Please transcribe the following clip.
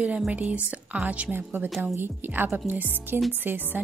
Remedies. आज मैं आपको बताऊंगी कि आप अपने स्किन से सन